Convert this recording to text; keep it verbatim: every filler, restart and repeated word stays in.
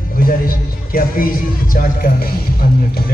गुजारिश कि आप प्लीज चार्ट का अनम्यूट।